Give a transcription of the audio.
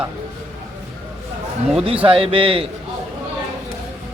મોદી સાહેબે.